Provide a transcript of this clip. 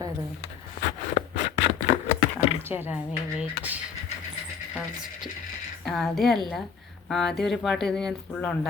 ഇത് കാണിച്ചു തരാമേ, wait. First ആദ്യമല്ല, ആദ്യം ഒരു പാട്ട് ഇത് ഞാൻ ഫുള്ളുണ്ടാക്കി.